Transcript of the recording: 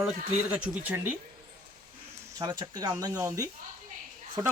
వాళ్ళకి క్లియర్గా చూపించండి. చాలా చక్కగా అందంగా ఉంది. ఫోటో.